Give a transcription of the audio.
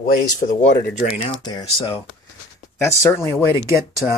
Ways for the water to drain out there. So that's certainly a way to get